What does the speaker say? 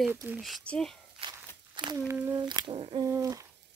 Etmişti. Bunlardan.